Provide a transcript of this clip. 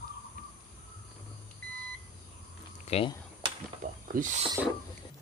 Oke, bagus.